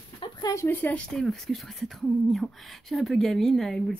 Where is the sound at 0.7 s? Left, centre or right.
Left.